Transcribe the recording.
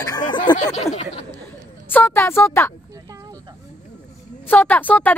そうた、そうた。そうた、そうた。